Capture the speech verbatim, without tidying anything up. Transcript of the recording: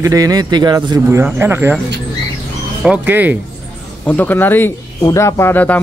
Gede ini tiga ratus ribu ya. Enak ya. Oke. Untuk kenari udah pada.